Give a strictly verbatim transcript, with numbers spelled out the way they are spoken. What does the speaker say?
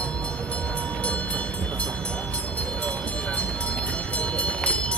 (no speech)